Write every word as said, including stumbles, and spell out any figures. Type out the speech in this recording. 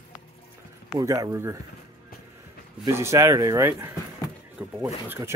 What we got, Ruger? A busy Saturday, right? Good boy. Let's go check.